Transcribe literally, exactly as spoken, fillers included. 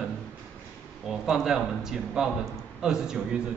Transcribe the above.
我放在我们简报的二十九页这。